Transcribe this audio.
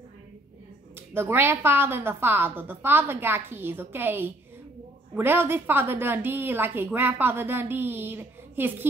The grandfather and the father. The father got kids, okay? Whatever this father done did, like his grandfather done did, his kids.